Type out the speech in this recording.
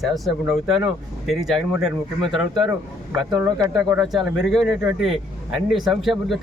శాసనసభ్యుడు అవుతాను, తిరిగి జగన్మోహన్ రెడ్డి ముఖ్యమంత్రి అవుతారు. గతంలో కంటే కూడా చాలా మెరుగైనటువంటి అన్ని సంక్షేమ.